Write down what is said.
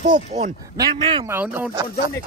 Puff un un so 'ne